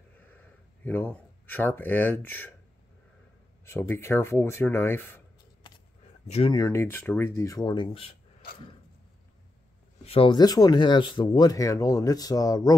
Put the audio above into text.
You know, sharp edge. So be careful with your knife. Junior needs to read these warnings. So this one has the wood handle, and it's